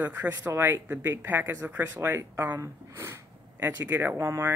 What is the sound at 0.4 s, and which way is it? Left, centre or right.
Speech, right.